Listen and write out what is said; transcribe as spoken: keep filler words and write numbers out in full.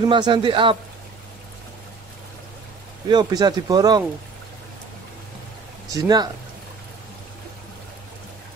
lima sentimeter up. Yo bisa diborong. Jinak.